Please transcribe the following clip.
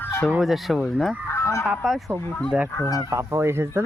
সবুজ আর সবুজ না? আমার পাপাও সবুজ। দেখো আমার পাপাও এসেছে।